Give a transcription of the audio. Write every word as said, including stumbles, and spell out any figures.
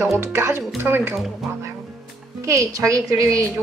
어둡게 하지 못하는 경우가 많아요. 특히 자기 그림이.